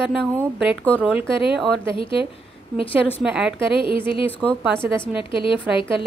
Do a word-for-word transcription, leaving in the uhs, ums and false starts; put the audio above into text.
करना हो, ब्रेड को रोल करें और दही के मिक्सचर उसमें ऐड करें। इजीली इसको पाँच से दस मिनट के लिए फ्राई कर लें।